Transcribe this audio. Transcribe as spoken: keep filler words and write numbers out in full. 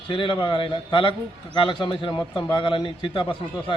శరీర భాగాలైన తలకు కాళ్ళకు సంబంధించిన మొత్తం భాగాలన్నీ చితాభస్మంతో సహా.